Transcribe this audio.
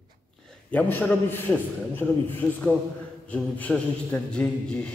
Ja muszę robić wszystko. Ja muszę robić wszystko, żeby przeżyć ten dzień dziś.